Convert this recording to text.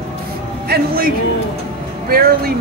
And Link barely